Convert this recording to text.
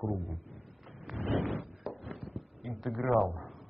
Кругу. Интеграл.